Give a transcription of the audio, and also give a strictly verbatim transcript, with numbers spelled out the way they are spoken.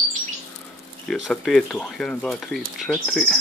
Gdje je sad peto? jedan, dva, tri, četiri.